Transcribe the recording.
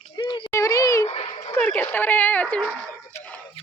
ఎవరి కొరికేస్తావరే? చూడు.